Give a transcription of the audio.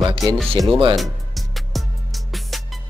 Makin siluman.